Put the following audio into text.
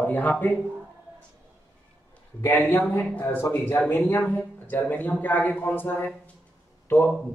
और यहाँ पे गैलियम है, सॉरी जर्मेनियम है। जर्मेनियम के आगे कौन सा है, तो